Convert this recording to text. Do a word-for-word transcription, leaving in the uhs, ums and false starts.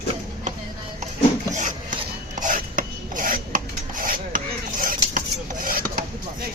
(no speech)